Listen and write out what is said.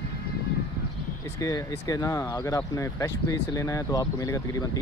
इसके ना अगर आपने फ्रेश पीस लेना है तो आपको मिलेगा तकरीबन।